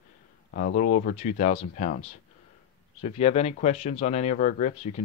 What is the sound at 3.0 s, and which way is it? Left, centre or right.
Speech, centre.